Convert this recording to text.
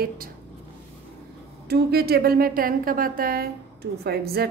8। 2 के टेबल में 10 कब आता है? 2 5 ज़।